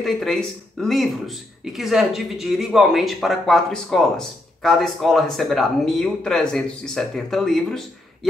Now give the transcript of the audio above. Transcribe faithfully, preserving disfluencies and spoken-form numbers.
e três livros e quiser dividir igualmente para quatro escolas. Cada escola receberá mil trezentos e setenta livros e